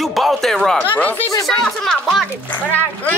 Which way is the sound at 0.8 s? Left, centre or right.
Left.